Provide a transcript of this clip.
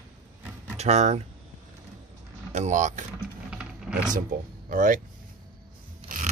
Turn and lock. That's simple. All right.